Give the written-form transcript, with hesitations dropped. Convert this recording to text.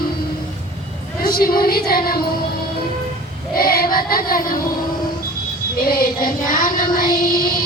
ఋషిముని జనము దేవత గణము వేద జ్ఞానమై.